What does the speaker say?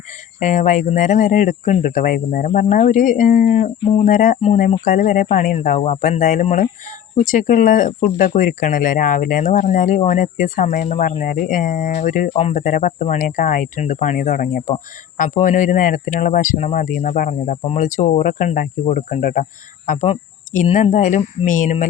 വൈകുന്നേരം വരെ എടുക്കുന്നുണ്ട് കേട്ടോ. വൈകുന്നേരം പറഞ്ഞാൽ ഒരു 3:30 3:45 വരെ പണി ഉണ്ടാവും. അപ്പോൾ എന്തായാലും നമ്മൾ ഉച്ചയ്ക്കുള്ള ഫുഡൊക്കെ ഒരുക്കണമല്ലോ. രാവിലെ എന്ന് പറഞ്ഞാൽ ഓനെത്തിയ സമയം എന്ന് പറഞ്ഞാൽ ഒരു 9:30 10 മണിയൊക്കെ ആയിട്ടുണ്ട് പണി തുടങ്ങിയപ്പോൾ. അപ്പോൾ ഓനൊരു നേരത്തിനുള്ള ഭക്ഷണം മതി എന്നാണ് പറഞ്ഞത്. അപ്പോൾ നമ്മൾ ചോറൊക്കെ ഉണ്ടാക്കി കൊടുക്കുന്നുണ്ട് കേട്ടോ. അപ്പം ഇന്നെന്തായാലും മീനുമ്മ.